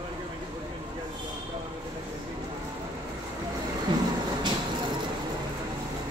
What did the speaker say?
(no speech)